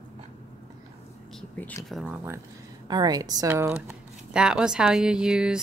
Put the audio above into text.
Keep reaching for the wrong one. All right, so that was how you use